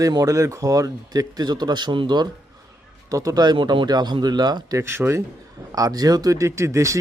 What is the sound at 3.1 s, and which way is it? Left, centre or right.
Speech, right.